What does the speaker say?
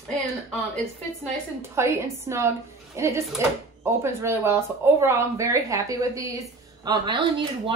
And it fits nice and tight and snug, and it opens really well. So overall, I'm very happy with these. I only needed one.